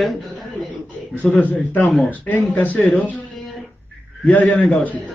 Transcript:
Nosotros estamos en Caseros y Adrián en Caballito.